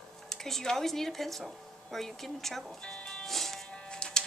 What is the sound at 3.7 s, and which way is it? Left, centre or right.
Music, centre.